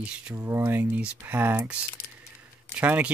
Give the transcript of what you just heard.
Destroying these packs. Trying to keep